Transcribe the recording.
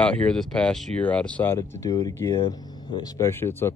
Out here this past year, I decided to do it again, especially it's up